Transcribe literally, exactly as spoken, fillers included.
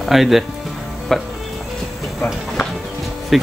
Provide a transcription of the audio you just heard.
Ajde. Pa. Pa.